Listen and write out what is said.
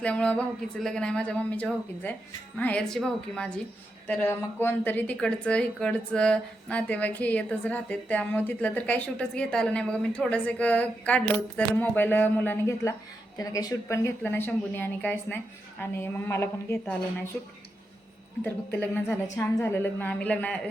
असल्यामुळं भावकीचं लग्न आहे, माझ्या मम्मीच्या भावकीचं आहे, माहेरची भावकी माझी. तर मग कोणतरी तिकडचं इकडचं नातेवाईक हे येतच राहते, त्यामुळं तिथलं तर काही शूटच घेता आलं नाही. मग मी थोडंसं एक काढलं होतं, तर मोबाईल मुलाने घेतला, त्यानं काही शूट पण घेतलं नाही शंभूने आणि काहीच नाही. आणि मग मला पण घेता आलं नाही शूट. तर फक्त लग्न झालं, छान झालं लग्न. आम्ही लग्न.